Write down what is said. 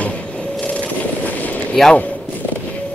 Jau.